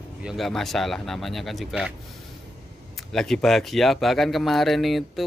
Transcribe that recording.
Ya nggak masalah, namanya kan juga lagi bahagia. Bahkan kemarin itu